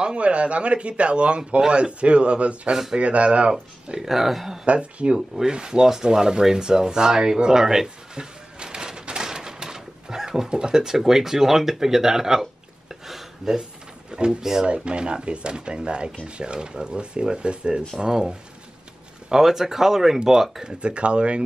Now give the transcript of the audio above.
Wrong with us? I'm going to keep that long pause, too, of us trying to figure that out. That's cute. We've lost a lot of brain cells. Sorry. We're It's all right. It took way too long to figure that out. This, I feel like, may not be something that I can show, but we'll see what this is. Oh. Oh, it's a coloring book. It's a coloring